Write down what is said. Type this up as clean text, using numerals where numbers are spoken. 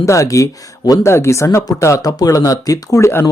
ಒಂದಾಗಿ ಸಣ್ಣ ಪುಟ್ಟ ತಪ್ಪುಗಳನ್ನ ತಿದ್ಕೊಳ್ಳಿ ಅನ್ನುವ.